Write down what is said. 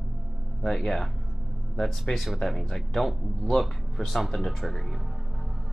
But yeah, that's basically what that means. Like, don't look for something to trigger you.